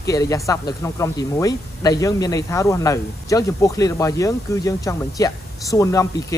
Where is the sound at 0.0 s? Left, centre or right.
Centre.